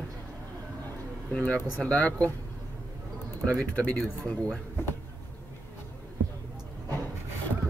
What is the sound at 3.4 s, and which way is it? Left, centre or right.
Speech, centre.